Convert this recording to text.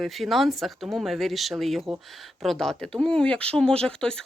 фінансах, тому ми вирішили його продати. Тому, якщо, може, хтось